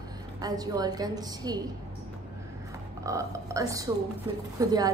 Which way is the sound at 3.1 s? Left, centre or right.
Centre.